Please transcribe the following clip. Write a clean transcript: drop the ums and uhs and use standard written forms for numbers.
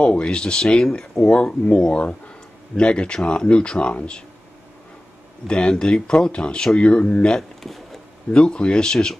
Always the same or more neutrons than the protons. So your net nucleus is